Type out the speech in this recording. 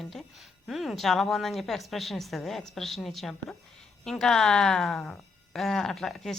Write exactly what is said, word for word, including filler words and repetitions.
అంటే చాలా బాగుందని చెప్పి ఎక్స్ప్రెషన్ ఇస్తుంది. ఎక్స్ప్రెషన్ ఇచ్చినప్పుడు ఇంకా అట్లా.